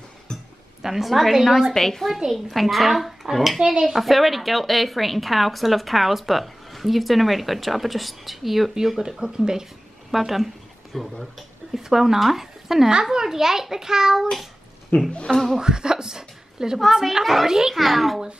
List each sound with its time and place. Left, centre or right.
0.3 s a sound: left
0.8 s speech: centre
1.5 s a woman's voice: centre
3.5 s speech: centre
4.0 s speech: centre
8.7 s speech: centre
10.1 s speech: centre
11.8 s speech: centre
14.9 s speech: left
15.3 s speech: centre
17.2 s speech: centre
17.5 s speech: centre
17.7 s speech: centre